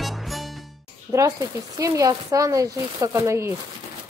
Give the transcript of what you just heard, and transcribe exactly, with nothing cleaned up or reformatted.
Здравствуйте всем, я Оксана и жизнь как она есть.